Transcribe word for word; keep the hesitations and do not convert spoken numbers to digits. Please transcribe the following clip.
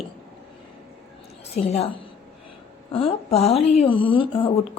சரிங்களா? பாலையும்.